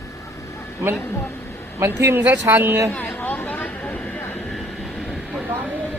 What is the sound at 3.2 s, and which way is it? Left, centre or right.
Vehicle, left.